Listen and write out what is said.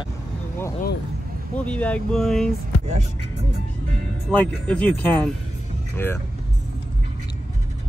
We'll be back, boys. Like, if you can. Yeah.